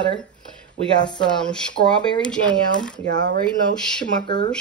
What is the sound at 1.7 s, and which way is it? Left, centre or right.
Speech, centre.